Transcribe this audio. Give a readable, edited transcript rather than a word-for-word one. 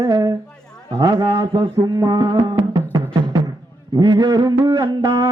ஆகாசம் சும்மா எறும்பு அண்டா.